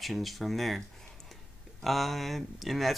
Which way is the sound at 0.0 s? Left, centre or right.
Centre.